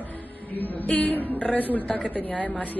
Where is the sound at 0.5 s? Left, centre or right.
Left.